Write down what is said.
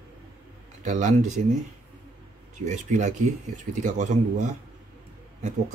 Ada LAN di sini, USB lagi, USB 302, network.